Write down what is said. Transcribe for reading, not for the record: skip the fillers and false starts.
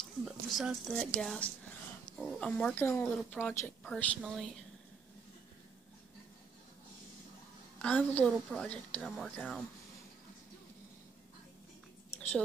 But besides that, guys, I'm working on a little project personally. I have a little project that I'm working on. So